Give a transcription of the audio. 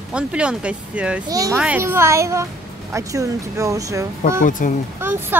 Он пленкой снимает. Я не снимаю его. А что он у тебя уже? Покоцанный. Он сам.